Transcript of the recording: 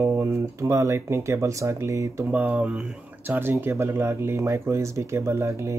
ಒಂದು ತುಂಬ lightning cables ಆಗಲಿ, ತುಂಬ ಚಾರ್ಜಿಂಗ್ ಕೇಬಲ್ಗಳಾಗಲಿ, micro USB cable ಆಗಲಿ.